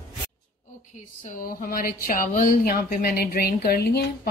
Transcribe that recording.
Okay, सो हमारे चावल यहाँ पे मैंने ड्रेन कर लिए हैं।